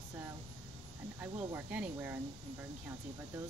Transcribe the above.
So, and I will work anywhere in Bergen County, but those